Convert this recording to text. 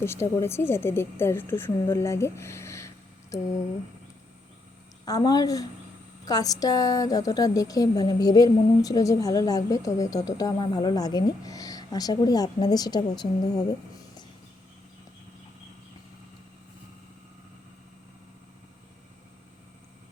চেষ্টা করেছি যাতে দেখতে আর একটু সুন্দর লাগে। তো আমার কাজটা যতটা দেখে মানে ভেবে মনে হচ্ছিলো যে ভালো লাগবে, তবে ততটা আমার ভালো লাগেনি। আশা করি আপনাদের সেটা পছন্দ হবে।